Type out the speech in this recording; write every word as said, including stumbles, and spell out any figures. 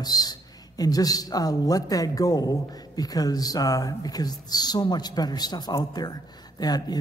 And just uh, let that go because, uh, because so much better stuff out there that is.